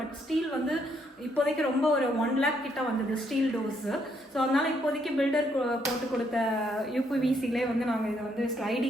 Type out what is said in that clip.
But steel வந்து இப்போதைக்கு ரொம்ப ஒரு 1 lakh கிட்ட வந்தது steel doors. So அதனால் இப்போதைக்கு பில்டர் போட்டு கொடுத்த யூபிவிசிலே வந்து நாங்கள் இதை வந்து ஸ்லைடிங்.